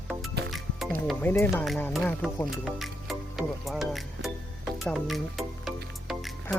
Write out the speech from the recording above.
โอ้โห ไม่ได้มานานมากทุกคนดู คือแบบว่า จำ ภา